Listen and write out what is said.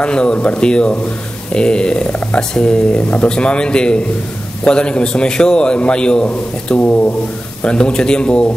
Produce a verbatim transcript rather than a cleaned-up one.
El partido eh, hace aproximadamente cuatro años que me sumé yo. Mario estuvo durante mucho tiempo.